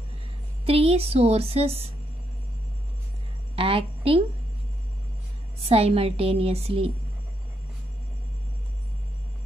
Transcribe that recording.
Three sources acting simultaneously.